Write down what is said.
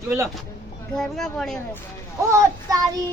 ઘરમાં પડ્યો હે. ઓ તારી.